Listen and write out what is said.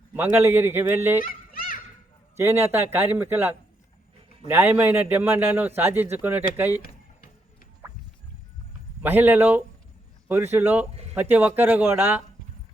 మంగళగిరికి వెళ్ళి చేనేత కార్మికుల న్యాయమైన డిమాండ్లను సాధించుకున్నట్టుకై మహిళలు, పురుషులు ప్రతి ఒక్కరు కూడా.